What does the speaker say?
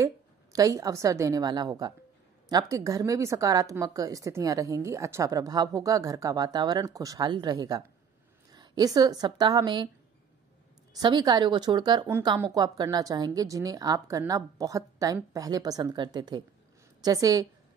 कई अवसर देने वाला होगा। आपके घर में भी सकारात्मक स्थितियां रहेंगी, अच्छा प्रभाव होगा, घर का वातावरण खुशहाल रहेगा। इस सप्ताह में सभी कार्यों को छोड़कर उन कामों को आप करना चाहेंगे जिन्हें आप करना बहुत टाइम पहले पसंद करते थे, जैसे।